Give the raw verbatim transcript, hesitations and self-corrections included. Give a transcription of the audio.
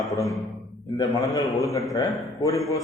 இந்த மலர்கள் ஒழுங்கற்ற கோரிம்போஸ்.